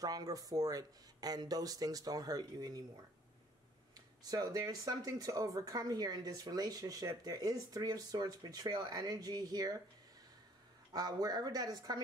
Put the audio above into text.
Stronger for it, and those things don't hurt you anymore. So there's something to overcome here in this relationship. There is Three of Swords betrayal energy here. Wherever that is coming.